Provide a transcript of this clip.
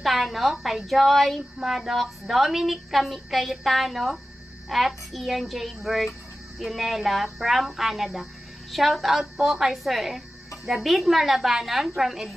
Cayetano, kay Joy Maddox, Dominic Cayetano, at Ian J. Bert Punela from Canada. Shout out po kay Sir David Malabanan from.